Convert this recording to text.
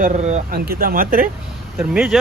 तर अंकिता म्हात्रे. तर मी.